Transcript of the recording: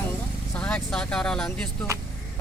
సహాయక సహకారాలు అందిస్తూ.